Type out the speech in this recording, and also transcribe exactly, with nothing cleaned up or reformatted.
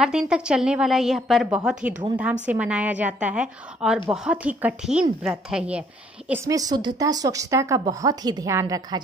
चार दिन तक चलने वाला यह पर्व बहुत ही धूमधाम से मनाया जाता है और बहुत ही कठिन व्रत है यह। इसमें शुद्धता स्वच्छता का बहुत ही ध्यान रखा।